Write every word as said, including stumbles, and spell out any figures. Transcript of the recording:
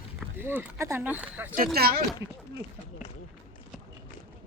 À tao nó.